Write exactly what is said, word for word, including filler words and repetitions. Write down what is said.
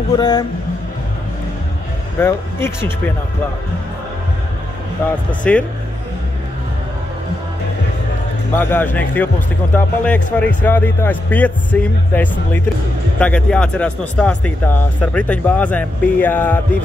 Mugurē vēl iksiņš pienāk klāt. Tāds tas ir. Bagāžnieka tilpums tik un tā paliek svarīgs rādītājs – piecsimt desmit litri. Tagad jāatcerās no stāstītā, starp riteņu bāzēm bija divi.